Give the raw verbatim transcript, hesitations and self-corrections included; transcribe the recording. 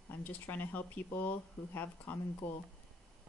I'm just trying to help people who have common goal.